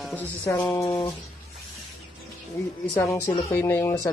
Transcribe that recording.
Tapos isang cellophane na yung nasa